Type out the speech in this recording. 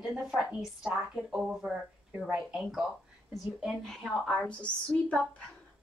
In the front knee, stack it over your right ankle. As you inhale, arms will sweep up.